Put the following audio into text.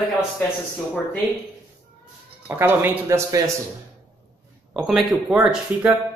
Aquelas peças que eu cortei, o acabamento das peças. Olha como é que o corte fica.